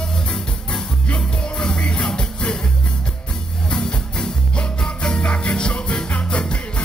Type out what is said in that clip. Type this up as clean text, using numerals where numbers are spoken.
You're boring me out to death. Hold on the back and show me out the.